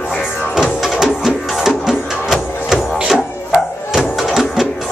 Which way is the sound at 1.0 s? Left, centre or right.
Centre.